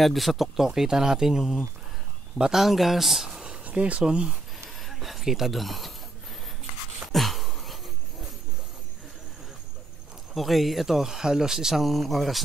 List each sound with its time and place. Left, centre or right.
0.0 s speech: centre
2.6 s speech: centre
3.6 s speech: right
4.6 s speech: centre
7.1 s a sound: centre
10.3 s speech: centre